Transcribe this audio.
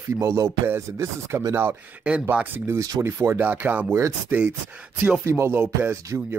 Teofimo Lopez, and this is coming out in BoxingNews24.com, where it states Teofimo Lopez Jr.